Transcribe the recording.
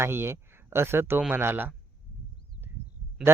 नाहीये, असं तो म्हणाला.